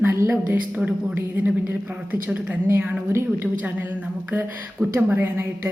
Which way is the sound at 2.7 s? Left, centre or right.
Right.